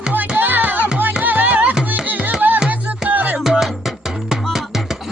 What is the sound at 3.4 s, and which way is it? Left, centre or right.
Music, centre.